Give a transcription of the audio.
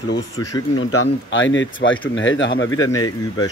Loszuschütten und dann 1, 2 Stunden hält, da haben wir wieder eine